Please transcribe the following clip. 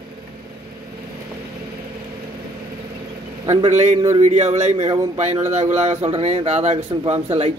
நண்பர்களே, இன்னொரு வீடியோவில் மிகவும் பயனுள்ளதாக சொல்கிறேன். ராதாகிருஷ்ணன் ஃபார்ம்ஸை லைக்.